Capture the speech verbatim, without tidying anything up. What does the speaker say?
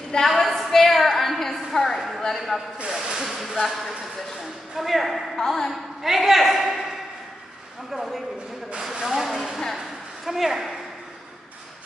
That was fair on his part. You let him up to it because you left your position. Come here. Call him. Angus! I'm gonna leave you. You're gonna sit Don't leave him. Come here.